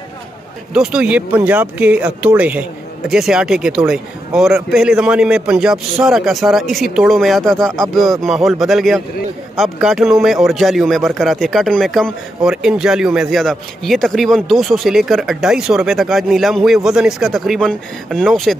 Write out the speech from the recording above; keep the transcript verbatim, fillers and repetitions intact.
दोस्तों ये पंजाब के तोड़े हैं, जैसे आटे के तोड़े, और पहले ज़माने में पंजाब सारा का सारा इसी तोड़ों में आता था। अब माहौल बदल गया, अब कार्टनों में और जालियों में भरकर आते हैं। कार्टन में कम और इन जालियों में ज़्यादा। ये तकरीबन दो सौ से लेकर ढाई सौ रुपये तक आज नीलाम हुए। वज़न इसका तकरीबन नौ से।